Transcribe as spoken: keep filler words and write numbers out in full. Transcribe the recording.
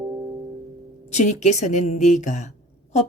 주님께서는 네가.